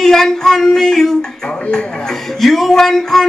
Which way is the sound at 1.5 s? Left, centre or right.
Centre.